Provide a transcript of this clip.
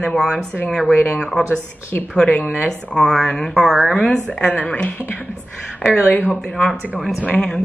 And then while I'm sitting there waiting, I'll just keep putting this on arms and then my hands. I really hope they don't have to go into my hands.